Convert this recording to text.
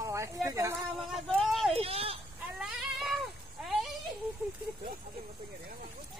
Iya kumaha Mang Agoy. Alah.